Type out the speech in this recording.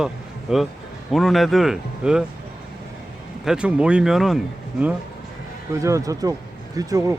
오는 애들 대충 모이면은 그저 저쪽 뒤쪽으로.